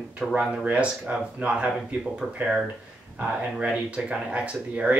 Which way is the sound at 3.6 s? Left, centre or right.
Centre.